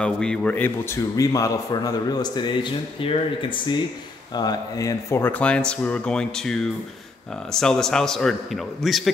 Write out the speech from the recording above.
We were able to remodel for another real estate agent here, you can see. And for her clients, we were going to sell this house, or at least fix.